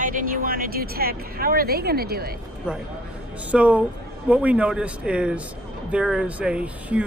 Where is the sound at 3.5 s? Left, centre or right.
Centre.